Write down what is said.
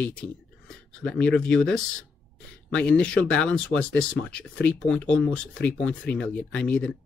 18. So let me review this. My initial balance was this much, almost 3.3 million. I made an